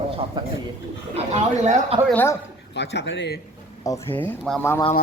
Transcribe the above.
ช็อปสักที เอาอีกแล้ว เอาอีกแล้ว ขอช็อปสักที โอเค มามามามา